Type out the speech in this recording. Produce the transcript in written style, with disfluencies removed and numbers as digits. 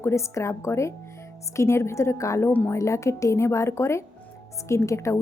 করে স্ক্রাব করে, স্কিনের ভেতরে কালো ময়লাকে টেনে বার করে, স্কিনকে একটা।